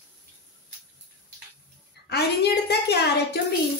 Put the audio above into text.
അരിഞ്ഞെടുത്ത ക്യാരറ്റും.